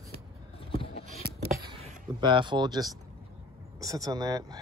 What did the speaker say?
The baffle just sits on that.